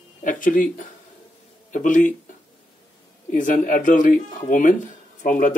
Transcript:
Actually, Abuli is an elderly woman from Ladakh.